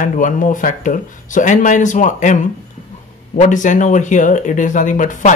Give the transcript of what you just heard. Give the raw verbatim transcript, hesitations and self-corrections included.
And one more factor. So n minus one m, what is n over here? It is nothing but five.